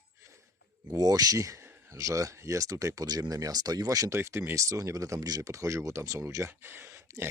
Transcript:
głosi, że jest tutaj podziemne miasto. I właśnie tutaj w tym miejscu, nie będę tam bliżej podchodził, bo tam są ludzie. Nie,